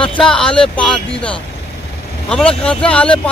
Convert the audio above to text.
কাঁচা আলে পা দিই না, আমরা কাঁচা আলে পা।